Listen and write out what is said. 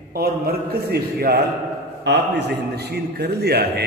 और मरकज़ी ख्याल आपने ज़हन नशीन कर लिया है।